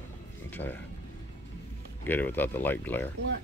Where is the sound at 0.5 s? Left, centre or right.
Centre.